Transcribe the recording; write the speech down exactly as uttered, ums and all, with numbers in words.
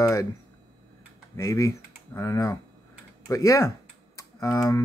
Maybe. I don't know. But yeah. Um,